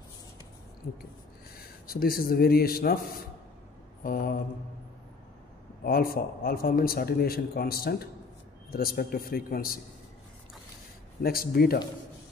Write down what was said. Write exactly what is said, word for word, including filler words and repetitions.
Okay, so this is the variation of um, alpha. Alpha means attenuation constant with respect to frequency. Next, beta.